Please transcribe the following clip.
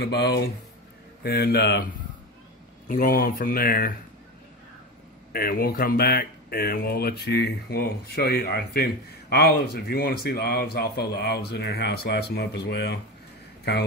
A bowl and go on from there. And we'll come back and we'll show you. I think olives, if you want to see the olives, I'll throw the olives in there, how I slice them up as well. Kind of.